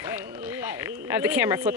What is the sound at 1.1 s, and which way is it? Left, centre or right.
Speech, centre.